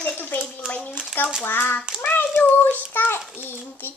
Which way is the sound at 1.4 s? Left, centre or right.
Left.